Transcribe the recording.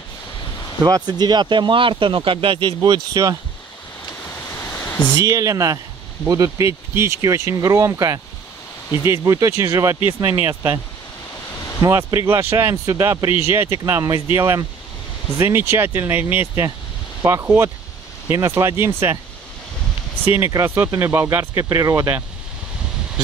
29 марта, но когда здесь будет все зелено, будут петь птички очень громко, и здесь будет очень живописное место. Мы вас приглашаем сюда, приезжайте к нам, мы сделаем замечательный вместе поход и насладимся всеми красотами болгарской природы.